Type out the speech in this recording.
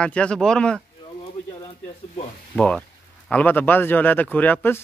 Garantiyasi bormi? Javobi garantiyasi bor. Bor. Albatta, ba'zi joylarda ko'ryapmiz.